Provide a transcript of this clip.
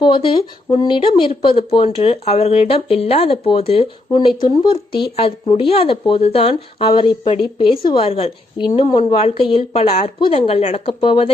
போது உன்னிடம் இருப்பது போன்று அவர்களிடம் இல்லாத போது, உன்னை துன்புறுத்தி அது முடியாத போதுதான் அவர் இப்படி பேசுவார்கள். இன்னும் உன் வாழ்க்கையில் பல அற்புதங்கள் நடக்கப் போவதை.